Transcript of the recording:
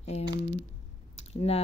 Na.